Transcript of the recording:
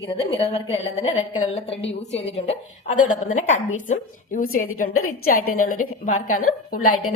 Mirror വർക്കിലെല്ലാം തന്നെ red കളറിലെ thread use ചെയ്തിട്ടുണ്ട്. അതോടൊപ്പം തന്നെ കട്ട് ബീഡ്സും യൂസ് ചെയ്തിട്ടുണ്ട്. റിച്ച് ആയിട്ട് തന്നെയുള്ളൊരു വർക്കാണ് ഫുൾ ആയിട്ട് തന്നെ.